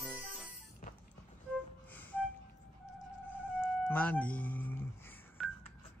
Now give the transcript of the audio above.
マリン。